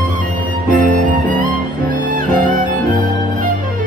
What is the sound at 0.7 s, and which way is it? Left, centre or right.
Music, right.